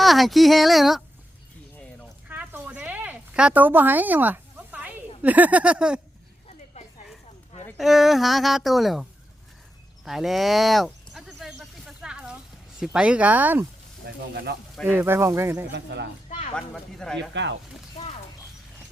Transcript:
ให้ขี้แฮเลยเนาะ ค่าโตเด้ ค่าโตบ่ให้ยังวะ บ่ไป เออหาค่าโตแล้วตายแล้ว เอาจะไปบัติภาษาเหรอ สิไปคือกัน ไปพร้อมกันเนาะ เออไปพร้อมกันกันได้ ไปบ้านสลา วันที่เท่าไหร่นะ 29